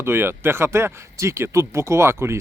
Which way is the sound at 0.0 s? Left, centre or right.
Right.